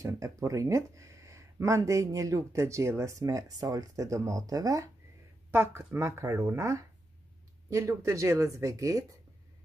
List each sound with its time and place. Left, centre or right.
0.0 s speech: right
5.5 s speech: right